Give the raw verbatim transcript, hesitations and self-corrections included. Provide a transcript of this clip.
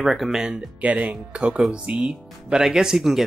Recommend getting Coco Z, but I guess you can get